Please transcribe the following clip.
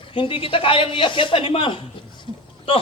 Hindi kita kayang iakyat, animal. To.